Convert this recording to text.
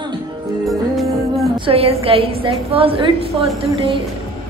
So yes guys, that was it for today.